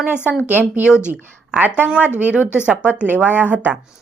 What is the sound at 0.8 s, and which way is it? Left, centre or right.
Speech, right.